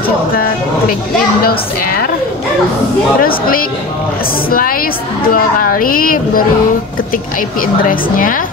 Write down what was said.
Kita klik Windows R, terus klik slice dua kali, baru ketik IP address-nya.